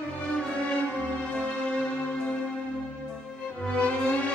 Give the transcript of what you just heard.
(no speech)